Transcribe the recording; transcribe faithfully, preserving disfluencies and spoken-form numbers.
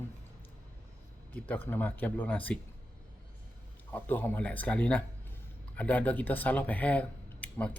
Kita kena makan belum nasi. Hak tu hak molek sekali nah. Ada-ada kita salah faham. Makan.